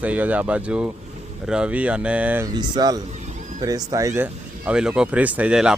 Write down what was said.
થઈ ગયો છે. આ બાજુ રવિ અને વિશાલ ફ્રેશ થાય છે. હવે એ લોકો ફ્રેશ થઈ જાય એટલે.